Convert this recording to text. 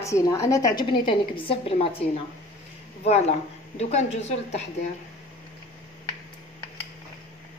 أنا تعجبني تانيك بزاف بالماتينا. Voilà، دوكا نجوزو للتحضير.